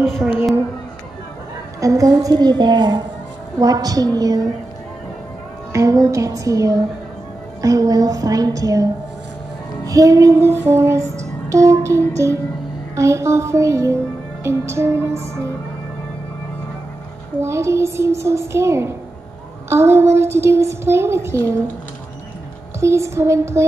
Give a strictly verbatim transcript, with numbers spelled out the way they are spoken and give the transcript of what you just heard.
For you. I'm going to be there, watching you. I will get to you. I will find you. Here in the forest, dark and deep, I offer you eternal sleep. Why do you seem so scared? All I wanted to do was play with you. Please come and play.